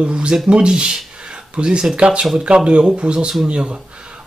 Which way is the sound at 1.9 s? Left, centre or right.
Right.